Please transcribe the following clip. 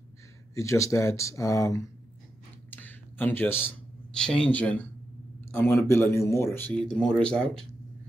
It's just that I'm just changing. I'm going to build a new motor. See, the motor is out.